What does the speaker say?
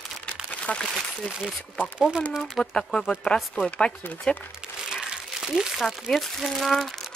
Как это все здесь упаковано. Вот такой вот простой пакетик. И, соответственно,